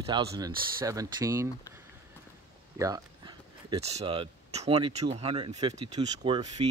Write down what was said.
2017. Yeah, it's 2,252 square feet.